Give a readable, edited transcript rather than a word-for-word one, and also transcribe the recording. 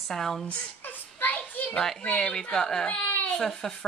Sounds. Like here we've got a f for.